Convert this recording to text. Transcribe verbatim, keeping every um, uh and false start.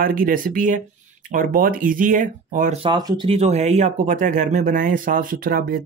की रेसिपी है और बहुत इजी है और साफ़ सुथरी तो है ही, आपको पता है घर में बनाएं साफ़ सुथरा।